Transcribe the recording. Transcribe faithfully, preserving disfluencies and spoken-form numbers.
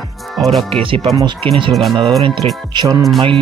Ahora que sepamos quién es el ganador entre Sean O'Malley.